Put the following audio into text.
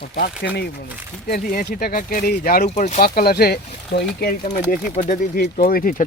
પાકશે નહીં, પણ 70થી 80% કેરી ઝાડ ઉપર પાકલ હશે તો એ કેરી તમે દેશી પદ્ધતિથી 24થી